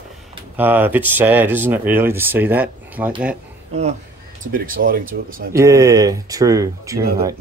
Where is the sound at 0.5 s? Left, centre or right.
Centre.